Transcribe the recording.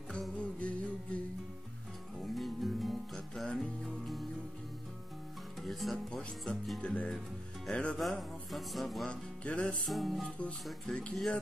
Yogi, yogi, au milieu de mon tatami, yogi, yogi. Il s'approche de sa petite élève, elle va enfin savoir quel est ce monstre sacré qui a.